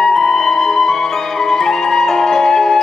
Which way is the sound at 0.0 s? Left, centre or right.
Centre.